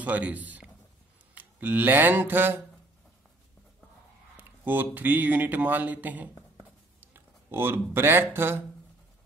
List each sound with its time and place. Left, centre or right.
0.0 s a man's voice: right
1.3 s mantra: right
4.4 s a sound: right
4.9 s speech: right